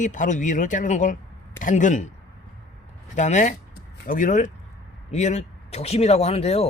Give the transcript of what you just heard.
바로 위를 자르는 걸 단근, 그 다음에 여기를 위에를 적심이라고 하는데요.